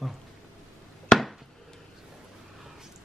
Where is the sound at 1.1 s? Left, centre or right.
Centre.